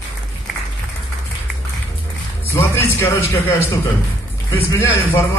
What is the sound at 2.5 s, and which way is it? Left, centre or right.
A man's voice, left.